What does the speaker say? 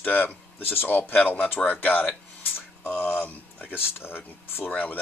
It's just all pedal, and that's where I've got it. I guess I can fool around with